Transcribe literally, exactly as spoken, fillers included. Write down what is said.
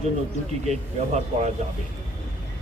জন্য দুটি গেট ব্যবহার করা যাবে।